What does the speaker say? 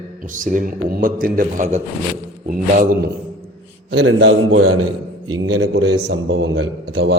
മുസ്ലിം ഉമ്മത്തിന്റെ ഭാഗത്തുനിന്ന് ഉണ്ടാകുന്നു. അങ്ങനെ ഉണ്ടാകുമ്പോഴാണ് ഇങ്ങനെ കുറേ സംഭവങ്ങൾ അഥവാ